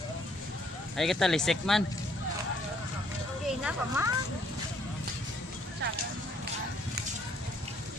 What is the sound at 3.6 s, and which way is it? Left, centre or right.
Speech, centre.